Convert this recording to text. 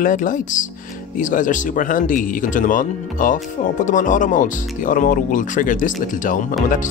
LED lights. These guys are super handy. You can turn them on, off, or put them on auto mode. The auto mode will trigger this little dome, and when that